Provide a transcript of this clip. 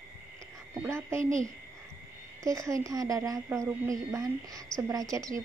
មកដល់ពេលនេះ គេឃើញថាតារាប្រុសរូបនេះបានសម្រេចចិត្តរៀប